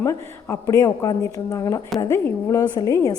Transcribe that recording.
அப்படியே உட்காந்துட்டு இருந்தாங்கன்னா அது இவ்வளோ சொல்லி.